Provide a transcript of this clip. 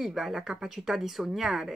E la capacità di sognare.